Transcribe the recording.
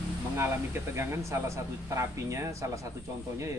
Mengalami ketegangan, salah satu terapinya, salah satu contohnya.